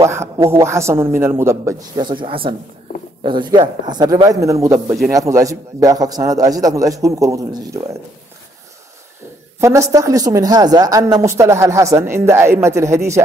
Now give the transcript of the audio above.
وهو حسن من المدبج، یہِ ہسا چھُ حسن، یہِ ہسا چھُ کیٛاہ؟ حسن روایت من المدبج، یعنی اَتھ منٛز آسہِ بیٛاکھ اکھ سند آسہِ، تَتھ منٛز آسہِ ہُمۍ کوٚرمُت ہُمِس نِش روایت۔ فنستخلص من هذا أن مصطلح الحسن عند أئمة الحديث۔